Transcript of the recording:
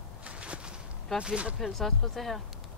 Flot vinterpels også på det her.